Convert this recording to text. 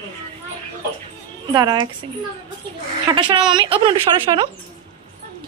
দাঁড়াও এক সেকেন্ড, হাঁটা সরাও আমি। ওপর একটু সরো সরো।